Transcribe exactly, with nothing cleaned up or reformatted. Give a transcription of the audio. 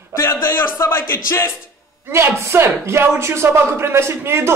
Ты отдаешь собаке честь? Нет, сэр, я учу собаку приносить мне еду.